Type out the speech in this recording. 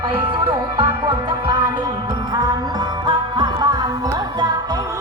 ไปสู่ดงป่ากว้างจำปานี่ถิ่นฐานพักภาคบ้านเมืองจากไกล